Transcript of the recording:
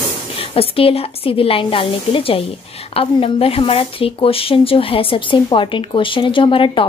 और स्केल सीधी लाइन डालने के लिए चाहिए। अब नंबर हमारा 3 क्वेश्चन जो है सबसे इंपॉर्टेंट क्वेश्चन है, जो हमारा टॉप।